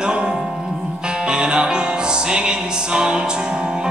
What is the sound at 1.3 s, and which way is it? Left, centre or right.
Music, centre.